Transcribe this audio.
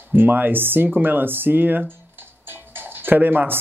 Mais 5 melancia. Cadê maçã?